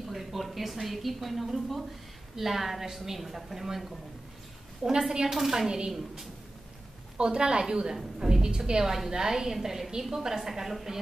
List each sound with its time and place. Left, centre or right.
0.1 s a woman's voice: centre
5.5 s a woman's voice: centre
7.2 s a woman's voice: right
8.8 s a woman's voice: centre